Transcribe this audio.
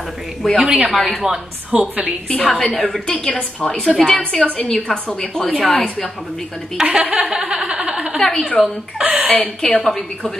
Celebrating. You only get married once, hopefully. Be having a ridiculous party. So if you do see us in Newcastle, we apologise. We are probably going to be very, very drunk, and Kay will probably be covered